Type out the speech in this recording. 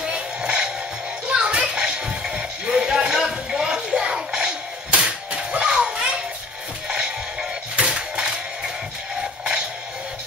Come on, man. You ain't got nothing, boy. Come on, man.